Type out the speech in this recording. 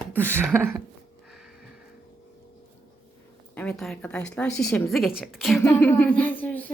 Dur. Evet arkadaşlar, şişemizi geçirdik. Evet arkadaşlar.